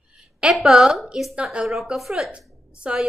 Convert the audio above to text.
Apple is not a local fruit. So you